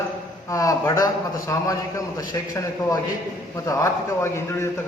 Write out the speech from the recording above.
ಬಡ ಮತ್ತು ಸಾಮಾಜಿಕ ಮತ್ತು ಶೈಕ್ಷಣಿಕವಾಗಿ ಮತ್ತು ಆರ್ಥಿಕವಾಗಿ ಹಿಂದುಳಿದಿರ್ತಕ್ಕಂಥ.